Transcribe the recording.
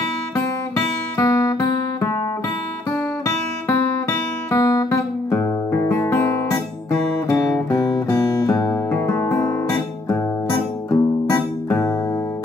(no speech)